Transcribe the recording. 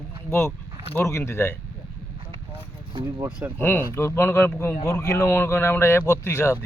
গরু কিনতে যায়। খুবই বর্ষার। মনে করেন গরু কিনলেও মনে করেন আমরা 32,000।